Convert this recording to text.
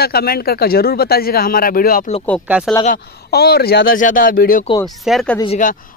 Comment करके जरूर बता दीजिएगा हमारा वीडियो आप लोग को कैसा लगा, और ज़्यादा से ज़्यादा वीडियो को शेयर कर दीजिएगा।